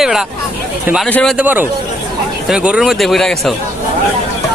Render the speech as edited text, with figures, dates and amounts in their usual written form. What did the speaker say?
বেড়া, তুমি মানুষের মধ্যে বড়, তুমি গরুর মধ্যে পড়ে গেছো।